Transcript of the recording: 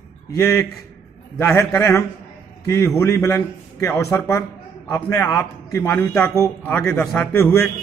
ये एक जाहिर करें हम कि होली मिलन के अवसर पर अपने आप की मानवीयता को आगे दर्शाते हुए।